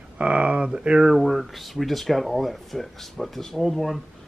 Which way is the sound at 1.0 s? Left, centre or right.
Centre.